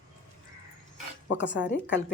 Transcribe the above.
ఒకసారి కలిపి.